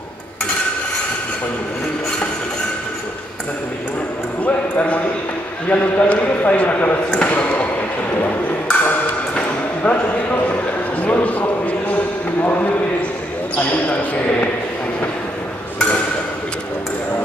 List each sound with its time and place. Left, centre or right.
4.4 s a sound: left
5.7 s a man's voice: left
8.6 s music: left
9.8 s clip-clop: left
11.0 s a sound: left
13.7 s basketball bounce: left